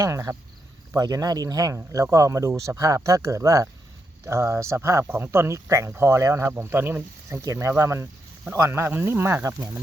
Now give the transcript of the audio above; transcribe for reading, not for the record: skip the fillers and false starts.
งนะครับ ปล่อยจนหน้าดินแห้ง แล้วก็มาดูสภาพถ้าเกิดว่า สภาพของต้นนี้แกร่งพอแล้วนะครับ ผมตอนนี้มันสังเกตไหมครับว่ามันอ่อนมากมันนิ่มมากครับเนี่ยมัน